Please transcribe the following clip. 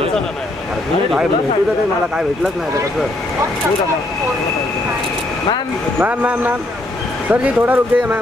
काय भेटू तर ते मला काय भेटलंच नाही तर कसं. Ma'am ma'am ma'am ma'am sir जी थोड़ा रुक जाइए मैम.